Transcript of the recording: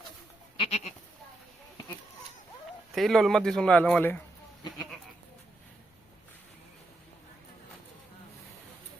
ते लोलमध्ये दिसून राहिलं मला.